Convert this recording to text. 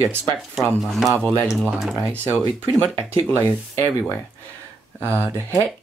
You expect from Marvel Legend line, right? So it pretty much articulates everywhere. The head.